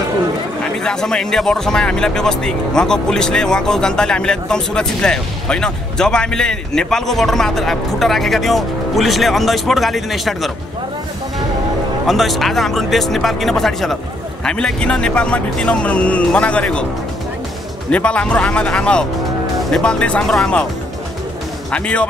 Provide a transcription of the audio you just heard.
हामी जहाँसम्म इन्डिया बोर्डरसम्म हामीलाई व्यवस्थित, उहाँको पुलिसले, उहाँको जनताले हामीलाई एकदम सुरक्षित ल्यायो होइन। जब हामीले नेपालको बोर्डरमा खुट्टा राखेका थियौँ, पुलिसले on the spot गाली दिन स्टार्ट गर्यो। आज हाम्रो देश नेपाल किन पछाडि छ त? हामीलाई किन नेपालमा भिर्तिन मना गरेको? नेपाल हाम्रो आमा हो, नेपाल देश हाम्रो आमा हो। हामी यो।